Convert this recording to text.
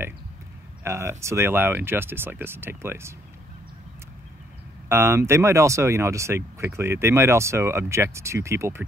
So they allow injustice like this to take place. They might also, I'll just say quickly, they might also object to people